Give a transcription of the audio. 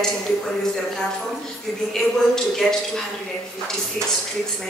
People use the platform. We've been able to get 256 treatments.